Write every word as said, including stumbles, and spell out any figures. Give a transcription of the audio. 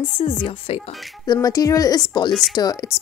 Your figure. The material is polyester. It's